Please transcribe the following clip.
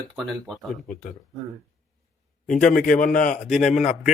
ఎత్తుకొని వెళ్ళిపోతారు. వెళ్ళిపోతారు. ఇంకా మీకు ఏమన్నా దీని ఏమన్నా అప్గ్రేడ్?